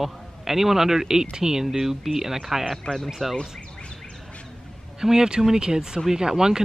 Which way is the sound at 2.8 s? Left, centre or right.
Left.